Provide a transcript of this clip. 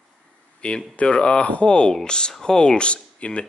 There are holes in.